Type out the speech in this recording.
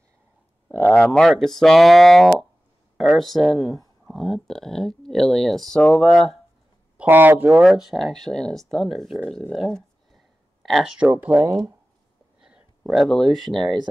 Marc Gasol, Ersan, what the heck? Ilyasova, Paul George, actually in his Thunder jersey there. Astroplane, Revolutionaries.